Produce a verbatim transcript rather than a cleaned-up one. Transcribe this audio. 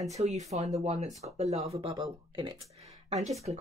until you find the one that's got the lava bubble in it, and just click.